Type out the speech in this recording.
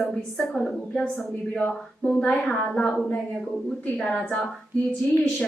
ပြီး18ဦးပျောက်ဆုံးနေပြီးတော့မုန်တိုင်းဟာလာအိုနိုင်ငံကိုဦးတည်လာတာကြောင့်ရေကြီးရေလျှံ။